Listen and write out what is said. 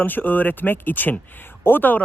Öğretmek için o davranışı.